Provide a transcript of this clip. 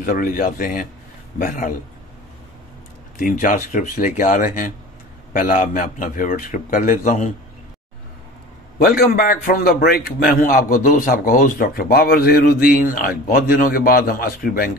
तरफ ले जाते हैं। बहरहाल 3-4 स्क्रिप्ट्स लेके आ रहे हैं। पहला मैं अपना फेवरेट स्क्रिप्ट कर लेता हूँ। Welcome back from the break. मैं हूं आपका दोस्त, आपका होस्ट डॉक्टर बाबर ज़हीरुद्दीन। आज बहुत दिनों के बाद हम अस्करी बैंक।